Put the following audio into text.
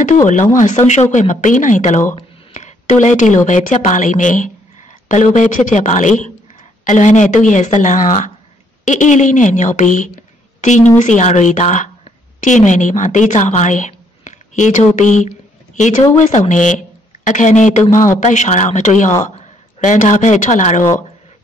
သူ့ကိုလုံးဝဆုံးရှုံးခွင့်မပေးနိုင်တလို့သူလည်းဒီလိုပဲဖြစ်ပါလိမ့်မယ်။ဘလို့ပဲဖြစ်ဖြစ်ပါလေ။အလွမ်းနဲ့သူ့ရဲ့ဇလံကအေးအေးလေးနဲ့မျောပြီးကြည်နူးစရာတွေသာပြည့်နွယ်နေမှသေးကြပါတယ်။ရေချိုးပြီးရေချိုးဝတ်စုံနဲ့အခန်းထဲသူမကိုပတ်ရှာတာမတွေ့တော့ရန်ဒါဘက်ထွက်လာတော့။